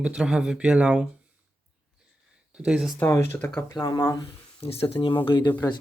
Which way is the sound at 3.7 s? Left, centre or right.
Left.